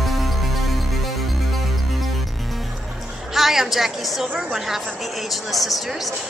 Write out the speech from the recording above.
Hi, I'm Jackie Silver, one half of the Ageless Sisters.